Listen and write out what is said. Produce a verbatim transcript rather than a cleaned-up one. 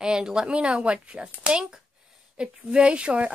And let me know what you think. It's very short.